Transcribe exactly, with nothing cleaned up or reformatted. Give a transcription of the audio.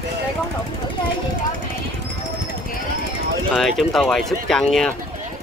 Rồi chúng ta quầy xúc trăng nha.